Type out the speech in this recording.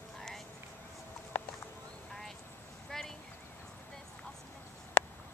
Alright. Alright. Ready? Let's get this awesomeness.